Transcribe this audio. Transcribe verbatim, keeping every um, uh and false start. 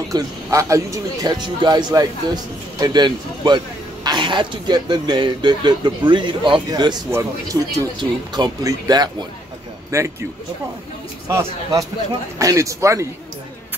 Because I, I usually catch you guys like this, and then, but I had to get the name, the, the, the breed of Yeah. this one to, to, to complete that one. Okay. Thank you. No problem. Last, last which one? And it's funny.